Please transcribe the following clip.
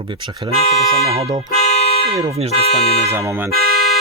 Próbie przechylenia tego samochodu i również dostaniemy za moment.